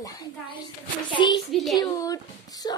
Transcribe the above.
See, cute.